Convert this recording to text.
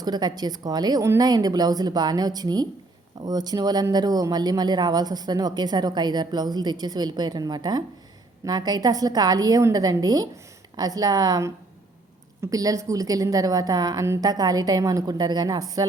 కూడా కట్ చేసుకోవాలి. ఉన్నాయండి బ్లౌజులు బాగానే వచ్చినాయి. వచ్చిన వాళ్ళందరూ మళ్ళీ మళ్ళీ రావాల్సి వస్తుందని ఒకేసారి ఒక 5-6 బ్లౌజులు తెచ్చేసి వెళ్ళిపోయారనమాట. నాకైతే అసలు ఖాళీయే ఉండదండి. అసలు పిల్లలు స్కూల్కి వెళ్ళిన తర్వాత అంతా ఖాళీ టైం అనుకుంటారు కానీ అస్సలు.